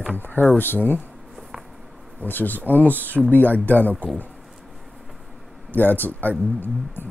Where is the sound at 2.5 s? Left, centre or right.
Right.